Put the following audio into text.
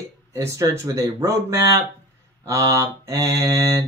It starts with a roadmap, and